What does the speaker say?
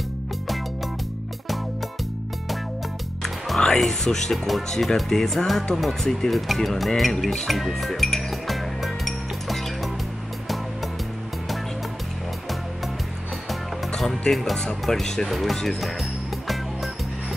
はい、そしてこちらデザートもついてるっていうのはね、嬉しいですよね。寒天がさっぱりしてて美味しいですね。